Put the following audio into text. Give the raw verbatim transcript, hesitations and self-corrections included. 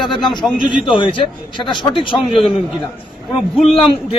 যাদের নাম সংযোজিত হয়েছে সেটা সঠিক সংযোজন কিনা, কোনো ভুল নাম উঠে।